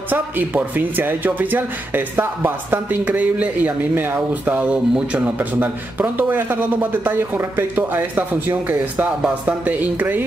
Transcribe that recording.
WhatsApp y por fin se ha hecho oficial. Está bastante increíble y a mí me ha gustado mucho en lo personal. Pronto voy a estar dando más detalles con respecto a esta función que está bastante increíble.